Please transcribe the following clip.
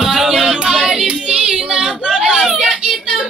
Алевтина, Олеся и